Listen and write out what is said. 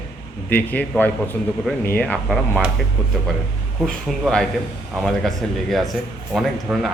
দেখে টয় পছন্দ করে নিয়ে আপনারা মার্কেট করতে পারেন। খুব সুন্দর আইটেম আমাদের কাছে লেগে আছে, অনেক ধরনের।